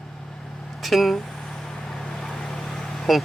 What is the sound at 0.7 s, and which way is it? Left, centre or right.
Vehicle, centre.